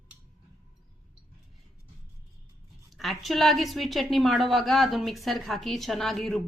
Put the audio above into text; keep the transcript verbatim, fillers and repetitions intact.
Actual ಆಗಿ sweet chutney ಮಾಡುವಾಗ ಅದನ್ನ ಮಿಕ್ಸರ್ಗೆ ಹಾಕಿ ಚೆನ್ನಾಗಿ.